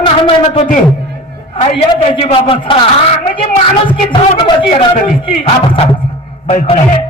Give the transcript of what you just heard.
नाही म्हणत होते. या त्याची बाबा. हा, म्हणजे माणूस किती उठबस करत होती. हा, बसा, बसा. बायकोला.